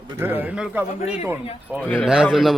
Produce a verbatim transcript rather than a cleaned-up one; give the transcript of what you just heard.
இன்னொருக்கா வந்து ஏற்றணும். டான்ஸ்.